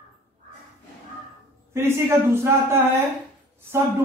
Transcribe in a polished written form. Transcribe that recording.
फिर इसी का दूसरा आता है सब।